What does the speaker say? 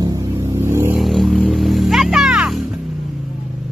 Brenda!